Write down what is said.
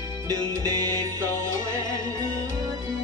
Đừng để sầu em ướt.